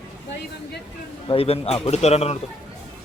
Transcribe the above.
Buy one, ആ എടുത്തോ, രണ്ടെണ്ണം എടുത്തോ.